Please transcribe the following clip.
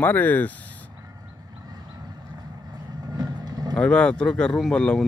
Mares. Ahí va, troca rumbo a la